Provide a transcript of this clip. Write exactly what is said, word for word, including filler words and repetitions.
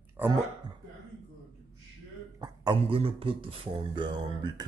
I'm That, that ain't gonna do shit. I'm gonna put the phone down because.